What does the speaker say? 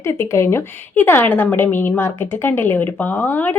എത്തിക്കഴിഞ്ഞു. ഇതാണ് നമ്മുടെ മീൻ മാർക്കറ്റ്. കണ്ടില്ലേ, ഒരുപാട്